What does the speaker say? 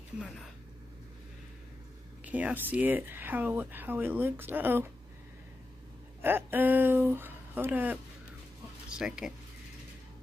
Come on now. Can y'all see it? How it looks? Uh-oh. Uh-oh. Hold up. 1 second.